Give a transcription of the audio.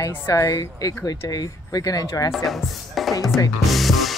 So it could do. We're going to enjoy ourselves. See you soon.